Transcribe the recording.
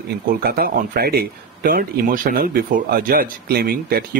In Kolkata on Friday turned emotional before a judge, claiming that he